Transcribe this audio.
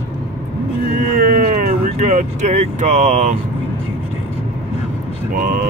Yeah, we got takeoff. 1.